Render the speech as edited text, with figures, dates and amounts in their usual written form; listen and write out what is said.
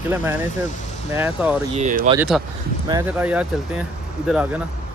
चले मैं था और ये वाजिद था, मैं से कहा यार चलते हैं इधर आ गया ना।